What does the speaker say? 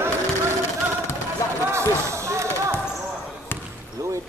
Alexis. Louis.